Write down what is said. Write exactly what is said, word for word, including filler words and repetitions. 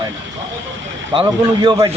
হয় না, ভালো কোনো ইয়েও পাইছে।